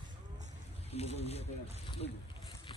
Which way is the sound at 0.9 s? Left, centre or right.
Centre.